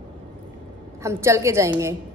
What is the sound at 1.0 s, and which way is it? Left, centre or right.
Speech, centre.